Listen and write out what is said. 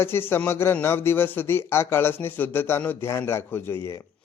પછી સમગ્ર 9 દિવસ સુધી આ કળશની શુદ્ધતાનું ધ્યાન રાખવું જોઈએ.